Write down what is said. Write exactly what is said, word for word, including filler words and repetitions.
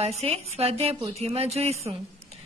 છે સ્વાધ્યાય પોથીમાં જોઈશું.